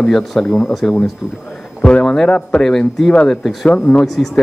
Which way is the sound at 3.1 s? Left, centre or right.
Centre.